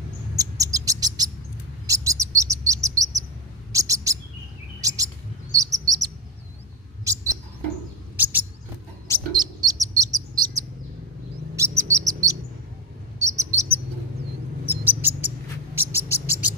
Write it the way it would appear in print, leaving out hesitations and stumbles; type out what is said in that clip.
(no speech)